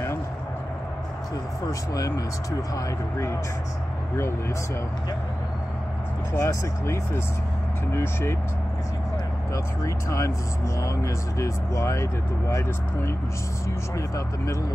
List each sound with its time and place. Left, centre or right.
1.7 s speech: left
6.3 s speech: left
9.5 s speech: left